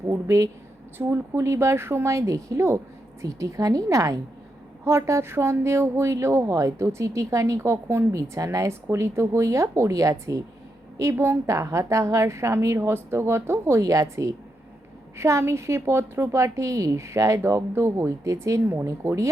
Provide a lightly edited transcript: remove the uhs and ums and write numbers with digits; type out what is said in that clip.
পূর্বে চুল খুলিবার সময় দেখিল চিঠিখানি নাই। হঠাৎ সন্দেহ হইল, হয়তো চিঠিখানি কখন বিছানায় স্খলিত হইয়া পড়িয়াছে এবং তাহা তাহার স্বামীর হস্তগত হইয়াছে। স্বামী সে পত্রপাঠে ঈর্ষায় দগ্ধ হইতেছেন মনে করিয়া।